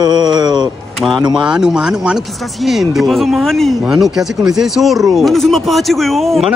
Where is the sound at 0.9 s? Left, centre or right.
Centre.